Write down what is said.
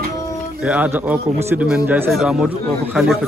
E aada o ko musidɗo men Ndiaye Saydou Amadou, o ko khalifa.